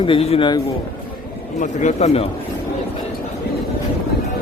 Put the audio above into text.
내 기준이 아니고 엄마 들어갔다며.